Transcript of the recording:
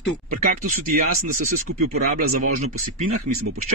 Pri kaktusu ti je jasno, da se vse skupaj uporablja za vožnjo po sipinah, mislim po.